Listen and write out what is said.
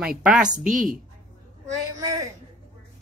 My pass B. What do you mean?